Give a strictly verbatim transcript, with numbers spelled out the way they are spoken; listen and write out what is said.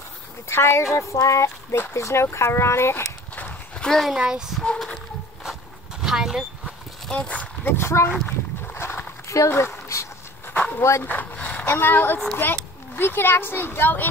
The tires are flat, like there's no cover on it. Really nice. Kind of. It's the trunk filled with wood. And now let's get, we could actually go in.